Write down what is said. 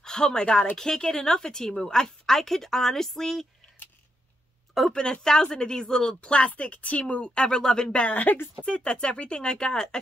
Oh my God, I can't get enough of Temu. I could honestly open 1,000 of these little plastic Temu Everloving bags. That's it. That's everything I got. I